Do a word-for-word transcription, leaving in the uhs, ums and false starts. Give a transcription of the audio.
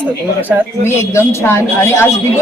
तुम्ही कशा आहात? मी एकदम छान आणि आज बिगो.